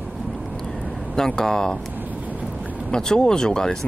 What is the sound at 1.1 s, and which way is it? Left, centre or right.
Speech, centre.